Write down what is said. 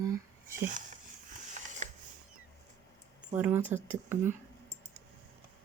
Şey. Format attık bunu.